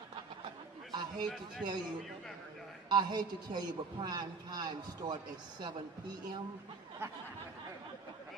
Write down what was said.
I hate to tell you, but prime time start at 7 p.m.